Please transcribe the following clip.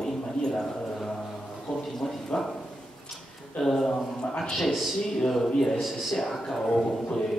In maniera continuativa accessi via SSH o comunque.